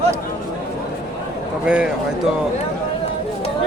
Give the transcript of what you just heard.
তবে হয়তো।